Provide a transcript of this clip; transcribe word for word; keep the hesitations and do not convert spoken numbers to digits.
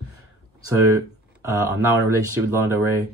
So uh, I'm now in a relationship with Lana Del Rey.